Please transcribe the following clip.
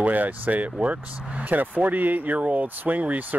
The way I say it works. Can a 48-year-old swing researcher